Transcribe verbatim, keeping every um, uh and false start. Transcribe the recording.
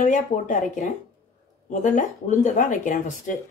போட்டு அரைக்கிறேன். முதல்ல உளுந்தை தான் அரைக்கிறேன் ஃபஸ்ட்டு.